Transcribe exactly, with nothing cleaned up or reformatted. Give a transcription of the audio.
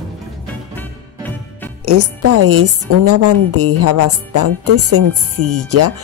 Esta es una bandeja bastante sencilla.